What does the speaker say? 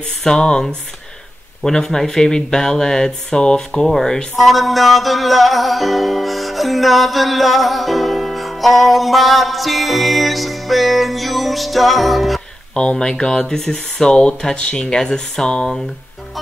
Songs, one of my favorite ballads, so of course. On another love, another love, all my tears have been used up. Oh my god, this is so touching as a song.